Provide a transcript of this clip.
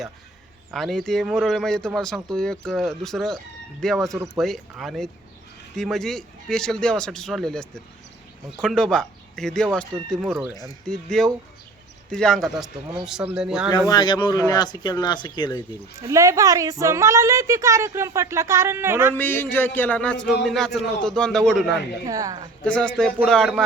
आणि ते मोरळे म्हणजे तुम्हाला सांगतो एक दुसरं देवाचं रूप आहे आणि ती म्हणजे स्पेशल देवासाठी सोडलेली असतात. मग खंडोबा हे देव असतो आणि ती मोरळे आणि ती देव तिच्या अंगात असतो म्हणून समध्याने आनंद. कुठल्या वाघ्या मोरूने असं केलं ना असं केलंय तिने. लय भारी मला लय ती कार्यक्रम पटला कारण नाही म्हणून मी एन्जॉय केला, नाचलो. मी नाचत नव्हतो, दोनदा ओढून आणलं. हा. कसं असतंय पुढं आड.